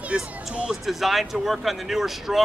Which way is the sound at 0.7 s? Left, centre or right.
Centre.